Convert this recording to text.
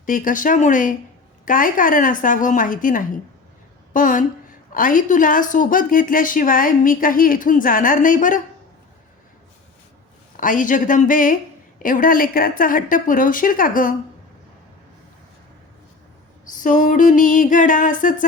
ते कशामुळे, काय कारण असावं माहिती नाही, पण आई तुला सोबत घेतल्याशिवाय मी काही येथून जाणार नाही बरं. आई जगदंबे, एवढा लेकराचा हट्ट पुरवशील का गं? सोडूनी गडास.